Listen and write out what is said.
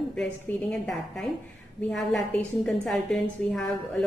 Breastfeeding at that time. We have lactation consultants, we have a